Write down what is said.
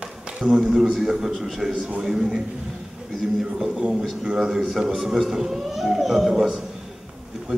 Шановні друзі, я хочу ще від свого імені, від імені виконкому міської ради, від себе особисто привітати вас і.